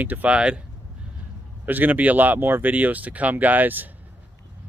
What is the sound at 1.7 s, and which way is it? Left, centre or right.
Speech, right.